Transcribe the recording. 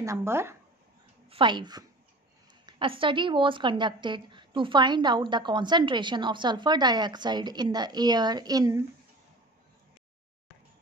Number 5. A study was conducted to find out the concentration of sulfur dioxide in the air in.